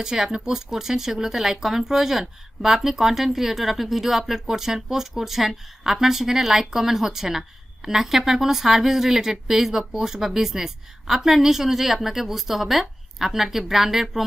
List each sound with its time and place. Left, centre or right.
0.0 s speech: centre